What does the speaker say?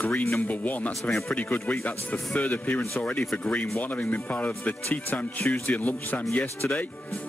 Green number 1, that's having a pretty good week. That's the third appearance already for Green 1, having been part of the tea time Tuesday and lunchtime yesterday.